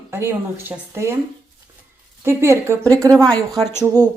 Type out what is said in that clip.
Рівных частин. Тепер прикрываю харчову.